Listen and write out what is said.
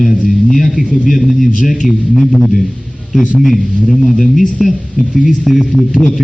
Ніяких об'єднань ЖЕКів не буде. Тобто ми, громада міста, активісти виступили проти.